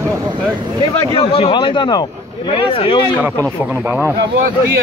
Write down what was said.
Quem vai guiar o balão? Desenrola ainda não. Os caras pondo fogo no balão.